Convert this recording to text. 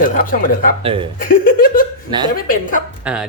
เถอะครับช่างมันเถอะครับ เออ นะ ใช้ไม่เป็นครับ